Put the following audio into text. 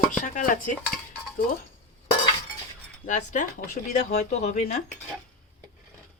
বর্ষাকাল আছে, তো গাছটা অসুবিধা হয়তো হবে না।